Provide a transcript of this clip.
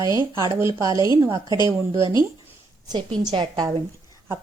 అడవుల పాలయ్యి నువ్వు అక్కడే ఉండు అని శపించాట ఆవిడ్ని.